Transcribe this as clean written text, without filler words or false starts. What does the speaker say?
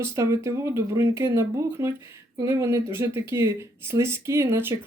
Ставити воду, бруньки набухнуть, коли вони вже такі слизькі, наче.